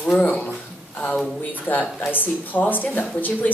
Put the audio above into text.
Room. We've got, I see Paul, stand up, would you please?